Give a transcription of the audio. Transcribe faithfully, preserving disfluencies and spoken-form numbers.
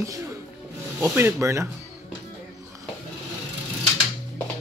Open it, Berna.